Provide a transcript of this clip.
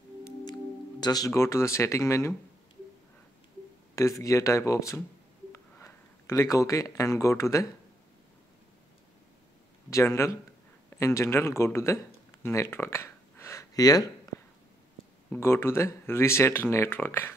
Just go to the setting menu, this gear type option, click OK and go to the general. In general, go to the network. Here go to the reset network.